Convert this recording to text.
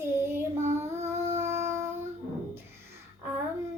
মা।